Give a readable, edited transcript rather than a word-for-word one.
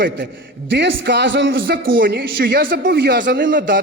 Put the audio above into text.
Де сказано в законі, що я зобов'язаний надати